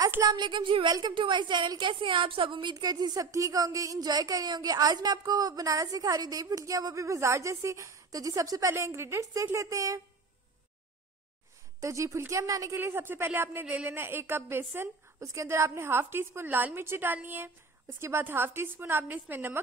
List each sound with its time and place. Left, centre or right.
0.2 s a woman's voice: right
1.8 s a woman's voice: right
11.8 s a woman's voice: right
12.7 s a woman's voice: right
13.7 s a woman's voice: centre
13.9 s a woman's voice: right